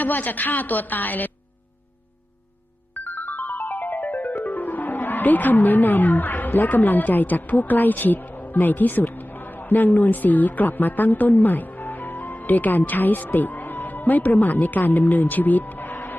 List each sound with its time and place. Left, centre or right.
0.0 s a woman's voice: left
2.9 s music: left
4.4 s speech: left